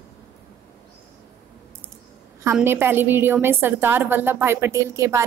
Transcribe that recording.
हमने पहली वीडियो में सरदार वल्लभ भाई पटेल के बारे